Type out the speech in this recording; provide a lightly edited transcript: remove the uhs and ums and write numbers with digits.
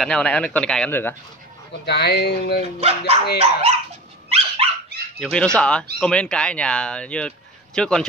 Cắn nhau này, con cái cắn được á? Con cái nó nghe à. Nhiều khi nó sợ, có mấy con cái ở nhà như trước con.